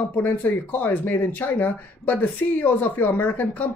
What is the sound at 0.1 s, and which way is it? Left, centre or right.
Speech, left.